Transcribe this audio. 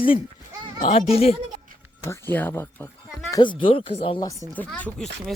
Aa deli. Bak ya bak bak. Kız dur kız, Allah seni dur. Çok üstüme.